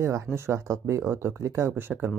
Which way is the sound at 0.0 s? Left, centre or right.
Right.